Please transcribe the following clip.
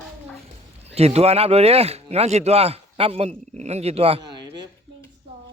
กี่ตัวนับดูดินั่นกี่ตัวนับมันนั่นกี่ตัว ไหนเบ๊บ หนึ่งสอง